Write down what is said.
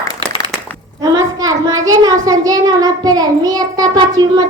नमस्कार, माझे नाव संजय नवनाथ पेरेल. मी इयत्ता पाचवीमध्ये.